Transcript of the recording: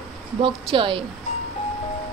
Bok choy.